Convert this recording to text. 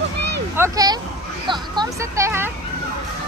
Okej. Kom, sätt dig här.